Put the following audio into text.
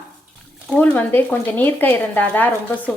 கூழ் வந்து கொஞ்சம் நீர்க்க இருந்தால் தான் ரொம்ப.